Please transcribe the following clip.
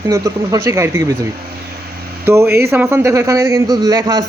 কিন্তু তোমরা সরাসরি গাড়ি থেকে পেয়ে যাবে। তো এই সামাসান দেখো, এখানে কিন্তু লেখা আছে।